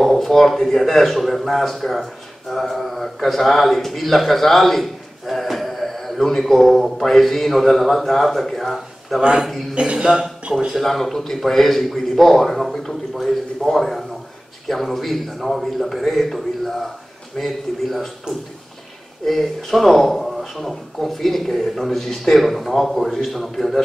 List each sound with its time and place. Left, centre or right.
0.0 s speech: centre
9.2 s a man's voice: right
10.0 s speech: centre
10.7 s speech: centre
19.2 s speech: centre